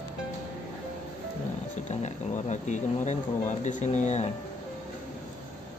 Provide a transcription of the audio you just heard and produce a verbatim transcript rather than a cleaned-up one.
Nah, sudah nggak keluar lagi. Kemarin keluar di sini ya.